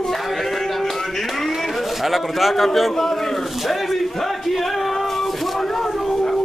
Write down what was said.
A la cortada, campeón. Baby Pacquiao.